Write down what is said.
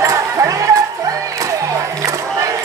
それ。